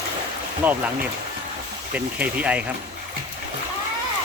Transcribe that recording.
รอบหลังนี่ เป็น KPI ครับ